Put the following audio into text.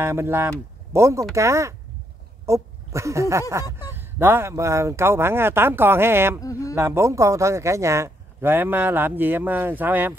Mình làm 4 con cá úp. Đó mà câu khoảng 8 con hả em? Làm 4 con thôi cả nhà. Rồi em làm gì em, sao em?